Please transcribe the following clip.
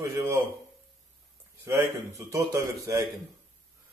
Važiavau. Sveikinu, su tuo tave ir sveikinu.